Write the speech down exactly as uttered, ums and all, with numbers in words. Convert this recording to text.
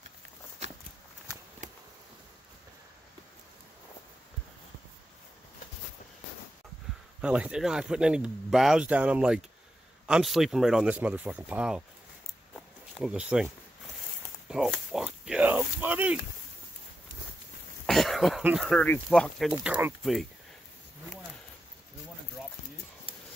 I'm like, they're not putting any boughs down. I'm like, I'm sleeping right on this motherfucking pile. Look at this thing. Oh, fuck yeah, buddy. I'm pretty fucking comfy. Do we wanna, do we wanna drop these?